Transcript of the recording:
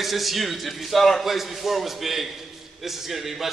This is huge. If you thought our place before was big, this is going to be much.